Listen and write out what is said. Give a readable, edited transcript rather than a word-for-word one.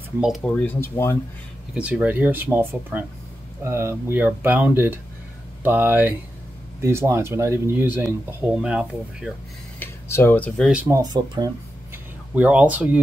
For multiple reasons. One, you can see right here, small footprint. We are bounded by these lines. We're not even using the whole map over here. So it's a very small footprint. We are also